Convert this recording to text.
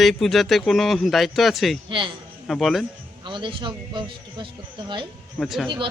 এই পূজাতে কোনো দায়িত্ব আছে? হ্যাঁ। হ্যাঁ, বলেন। আমাদের সব উপবাস টুপাস করতে হয়। আচ্ছা। প্রতি।